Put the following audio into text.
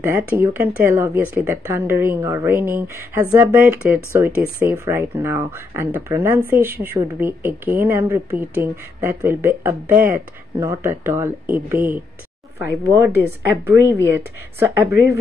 That you can tell obviously that thundering or raining has abated, so it is safe right now. And the pronunciation should be, again I'm repeating, that will be abate, not at all abate. 5 word is abbreviate. So abbreviate.